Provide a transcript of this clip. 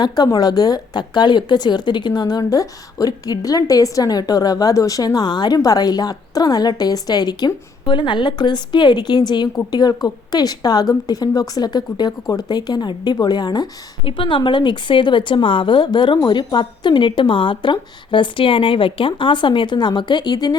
ഉണക്കമുളക്, തക്കാളിയൊക്കെ ചേർത്തിരിക്കുന്നതുകൊണ്ട് ഒരു കിടിലൻ ടേസ്റ്റാണ് കേട്ടോ. റവ ദോശ എന്ന് ആരും പറയില്ല, അത്ര നല്ല ടേസ്റ്റായിരിക്കും. അതുപോലെ നല്ല ക്രിസ്പി ആയിരിക്കുകയും ചെയ്യും. കുട്ടികൾക്കൊക്കെ ഇഷ്ടമാകും. ടിഫിൻ ബോക്സിലൊക്കെ കുട്ടികൾക്ക് കൊടുത്തേക്കാൻ അടിപൊളിയാണ്. ഇപ്പോൾ നമ്മൾ മിക്സ് ചെയ്ത് വെച്ച മാവ് വെറും ഒരു 10 മിനിറ്റ് മാത്രം റെസ്റ്റ് ചെയ്യാനായി വയ്ക്കാം. ആ സമയത്ത് നമുക്ക് ഇതിന്